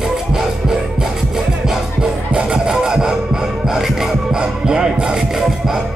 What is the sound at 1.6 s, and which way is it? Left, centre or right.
Music, centre.